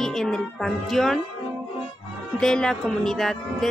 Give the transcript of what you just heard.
En el panteón de la comunidad de